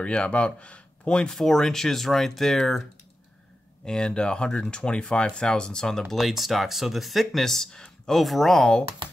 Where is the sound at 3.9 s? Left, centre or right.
Centre.